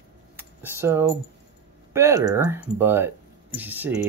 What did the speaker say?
So better, but as you see,